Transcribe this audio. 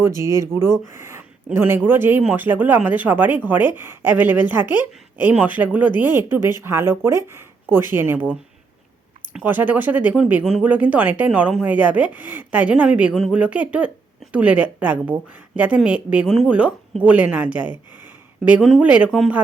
জিরের গুঁড়ো, ধনে গুঁড়ো, যেই মশলাগুলো আমাদের সবারই ঘরে অ্যাভেলেবেল থাকে, এই মশলাগুলো দিয়ে একটু বেশ ভালো করে কষিয়ে নেব। কষাতে কষাতে দেখুন বেগুনগুলো কিন্তু অনেকটাই নরম হয়ে যাবে, তাই জন্য আমি বেগুনগুলোকে একটু তুলে রাখবো যাতে বেগুনগুলো গলে না যায়। বেগুনগুলো এরকমভাবে।